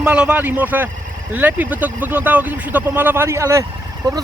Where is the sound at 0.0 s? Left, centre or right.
Centre; by 3.2 s right.